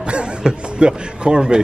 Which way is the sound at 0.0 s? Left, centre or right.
Right.